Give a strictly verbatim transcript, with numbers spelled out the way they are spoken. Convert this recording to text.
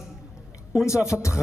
Unser Vertrauen.